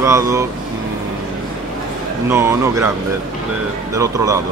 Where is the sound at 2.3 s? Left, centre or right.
Centre.